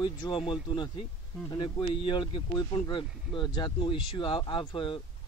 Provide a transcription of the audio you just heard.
જ જોવા મળતું નથી અને કોઈ ઈયળ કે કોઈ પણ જાતનું ઇસ્યુ આ.